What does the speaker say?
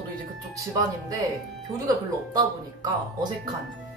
저도 이제 그쪽 집안인데 교류가 별로 없다 보니까 어색한.